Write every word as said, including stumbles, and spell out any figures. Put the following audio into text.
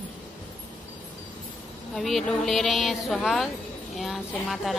अभी ये लोग ले रहे हैं सुहाग यहाँ से माता।